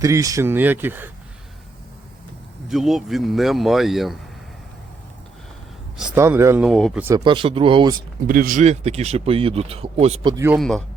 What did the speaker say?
Тріщин, ніяких ділов він не має. Стан реально нового прицепа. Перша, друга ось бріджі, такі ще поїдуть. Ось підйомна.